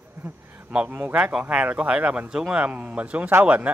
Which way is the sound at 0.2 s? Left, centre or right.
Right.